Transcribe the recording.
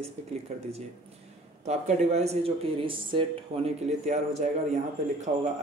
इस पर क्लिक कर दीजिए। तो आपका डिवाइस है जो कि रीसेट होने के लिए तैयार हो जाएगा और यहाँ पे लिखा होगा।